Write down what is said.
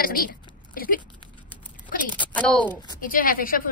I know. You do have a shampoo.